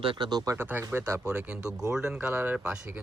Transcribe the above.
একটা দোপাট্টা থাকবে, তারপরে কিন্তু গোল্ডেন কালারের পাশে।